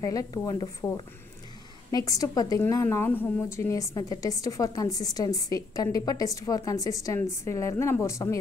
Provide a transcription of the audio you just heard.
5ல 2 and 4. Next பார்த்தீங்கன்னா non homogeneous method, test for consistency. கண்டிப்பாக test for கன்சிஸ்டன்சிலேருந்து நம்ம ஒரு சம்.